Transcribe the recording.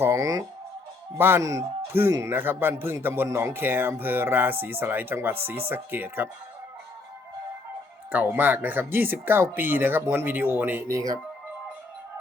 ของ บ้านพึ่งนะครับ บ้านพึ่งตำบลหนองแคอำเภอราศีสไลยจังหวัดศรีสะเกษครับ เก่ามากนะครับ 29 ปีนะครับม้วนวิดีโอนี่ครับ